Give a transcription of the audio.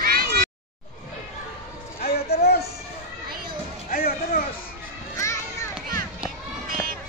Ayo terus. Ayo terus.